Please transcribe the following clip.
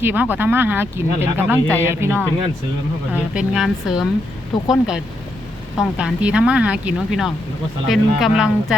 ชีพเฮาก็ทำมาหากินเป็นกำลังใจให้พี่น้อง เป็นงานเสริมเขาก็เฮ็ด เป็นงานเสริมทุกคนก็ต้องการที่ทำมาหากินเนาะพี่น้อง แล้วก็สละ เป็นกำลังใจ